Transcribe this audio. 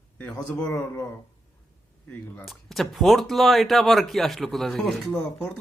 এই হযবরল, এইগুলো আর কি। আচ্ছা, ফোর্থ ল এটা আবার কি আসলো কোথা থেকে? ফোর্থ ল।